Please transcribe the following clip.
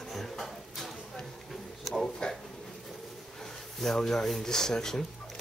Okay. Now we are in this section.